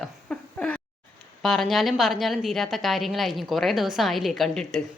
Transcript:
പറഞ്ഞാലും പറഞ്ഞാലും തീരാത്ത കാര്യങ്ങളായിരിക്കും. കുറേ ദിവസമായില്ലേ കണ്ടിട്ട്.